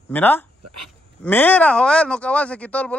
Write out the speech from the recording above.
Mira. Mira, Joel, no cabal se quitó el volante.